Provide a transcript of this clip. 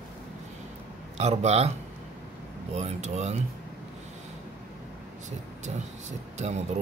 4.166 مضروب.